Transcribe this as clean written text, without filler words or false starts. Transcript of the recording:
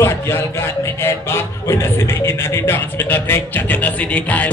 Bad girl got me head back. When you see me inna the dance, me no take chat, you no see the Kyle.